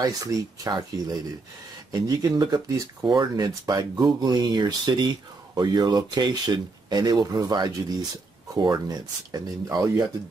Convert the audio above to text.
Precisely calculated. And you can look up these coordinates by Googling your city or your location, and it will provide you these coordinates. And then all you have to